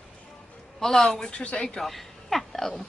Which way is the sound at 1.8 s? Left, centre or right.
Centre.